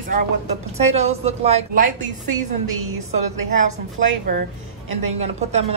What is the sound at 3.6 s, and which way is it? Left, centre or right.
A woman's voice, right.